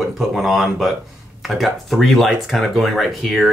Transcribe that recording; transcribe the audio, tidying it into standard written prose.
Wouldn't put one on, but I've got three lights kind of going right here.